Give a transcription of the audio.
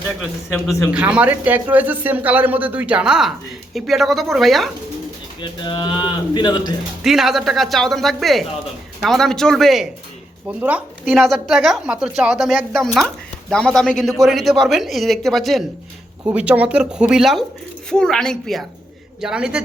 Same to same. খামারের tag রয়েছে same কালারের মধ্যে দুইটা না? এই পেয়ারটা কত পড়বে ভাইয়া? এটা 3000 টাকা। 3000 টাকা চাওয়া দাম থাকবে? চাওয়া দাম। দামাদামি চলবে বন্ধুরা। 3000 টাকা মাত্র চাওয়া দাম, একদম না, দামাদামি কিন্তু করে নিতে পারবেন। এই যে দেখতে পাচ্ছেন, খুবই চমৎকার, খুবই লাল, full running pair. যারা নিতে।